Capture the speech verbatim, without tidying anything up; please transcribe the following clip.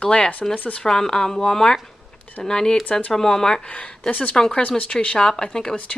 Glass, and this is from um, Walmart. So ninety-eight cents from Walmart. This is from Christmas Tree Shop. I think it was two.